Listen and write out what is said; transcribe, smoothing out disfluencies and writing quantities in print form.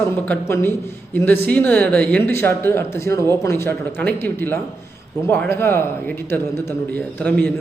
ரொம்ப கட் பண்ணி இந்த சீனோட எண்டு ஷாட்டு அடுத்த சீனோட ஓப்பனிங் ஷாட்டோட கனெக்டிவிட்டிலாம் ரொம்ப அழகாக எடிட்டர் வந்து தன்னுடைய திறமையை.